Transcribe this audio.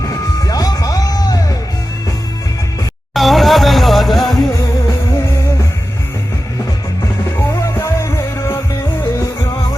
ยาวไป เอาละไม่ยอดใจ หัวใจพี่ดวงนี้ดวง